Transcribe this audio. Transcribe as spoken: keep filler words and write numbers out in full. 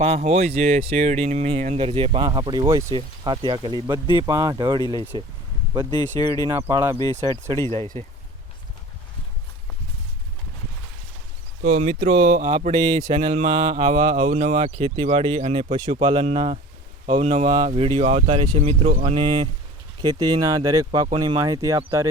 પાંહ હોય જે શેરડીની અંદર જે પાંહ આપણી હોય છે હાથી હાકેલી, બધી પાંહ ઢળી લે છે. બધી શેરડીના પાળા બે સાઈડ ચડી જાય છે. તો મિત્રો, આપણી ચેનલમાં આવા અવનવા ખેતીવાડી અને પશુપાલનના અવનવા વિડીયો આવતા રહેશે મિત્રો, અને ખેતીના દરેક પાકોની માહિતી આપતા રહેશે.